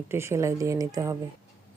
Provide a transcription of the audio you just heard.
একটি সেলাই দিয়ে নিতে হবে।